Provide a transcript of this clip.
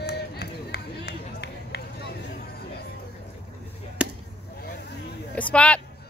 Good spot.